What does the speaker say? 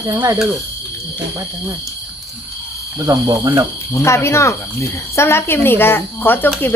ยังไงเด้อลูก แกงปลาแกงไง ไม่ต้องบอกมันดอก ค่ะพี่น้อง สำหรับคลิปนี้ก็ขอจบคลิป